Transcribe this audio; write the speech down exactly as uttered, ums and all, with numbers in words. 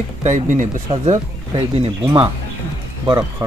Tei bini bwsajwk tei bini buma borok.